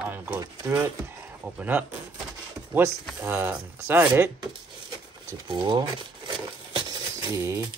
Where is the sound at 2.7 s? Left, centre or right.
Centre.